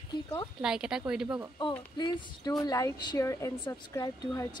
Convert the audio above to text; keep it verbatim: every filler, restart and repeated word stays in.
কি কওঁ? লাইক এটা কৰি দিব। Oh, please do like, share and subscribe to her.